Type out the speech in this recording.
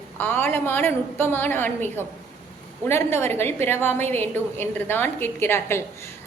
ஆழமான நுட்பமான ஆன்மீகம். உணர்ந்தவர்கள் பிறவாமை வேண்டும் என்றுதான் கேட்கிறார்கள்.